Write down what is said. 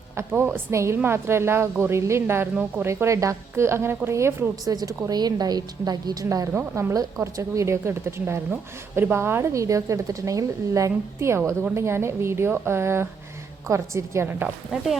അപ്പോൾ സ്നെയിൽ മാത്രമല്ല, ഗൊറില്ല ഉണ്ടായിരുന്നു, കുറേ കുറേ ഡക്ക്, അങ്ങനെ കുറേ ഫ്രൂട്ട്സ് വെച്ചിട്ട് കുറേ ഉണ്ടാക്കിയിട്ടുണ്ടായിരുന്നു. നമ്മൾ കുറച്ചൊക്കെ വീഡിയോ ഒക്കെ എടുത്തിട്ടുണ്ടായിരുന്നു. ഒരുപാട് വീഡിയോ ഒക്കെ എടുത്തിട്ടുണ്ടെങ്കിൽ ലെങ്തി ആവും, അതുകൊണ്ട് ഞാൻ വീഡിയോ കുറച്ചിരിക്കുകയാണ് കേട്ടോ. എന്നിട്ട്.